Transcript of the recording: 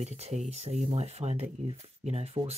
So you might find that you've, you know, 4